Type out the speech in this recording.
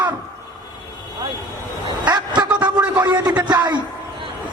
একটা কথা মনে করিয়ে দিতে চাই।